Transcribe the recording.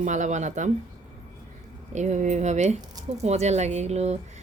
মালা বানাতাম এভাবে এভাবে, খুব মজা লাগে এগুলো।